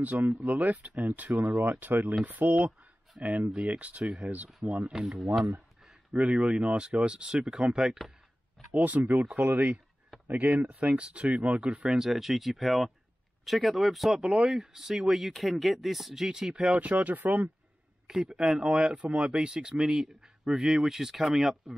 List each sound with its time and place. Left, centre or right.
0.3 s speech: right
4.9 s speech: centre
6.1 s speech: right
8.7 s speech: right
10.9 s speech: right
12.1 s speech: centre
16.7 s speech: right
18.0 s speech: centre
19.0 s speech: right; by 21.7 s centre